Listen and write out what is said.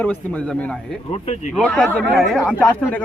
वस्तीमध्ये जमीन आहे, रोड जमीन आहे आमच्या अष्टविनायक.